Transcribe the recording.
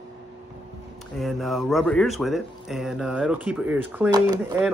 And rub her ears with it, and it'll keep her ears clean and